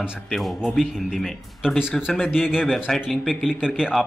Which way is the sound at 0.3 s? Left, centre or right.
Centre.